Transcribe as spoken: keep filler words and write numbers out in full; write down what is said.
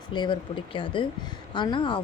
Flavour பிடிக்காது. ஆனால்.